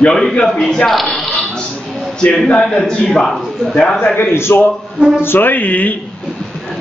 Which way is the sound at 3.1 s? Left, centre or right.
Centre.